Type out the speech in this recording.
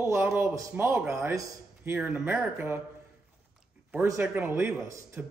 Pull out all the small guys here in America, where's that going to leave us? To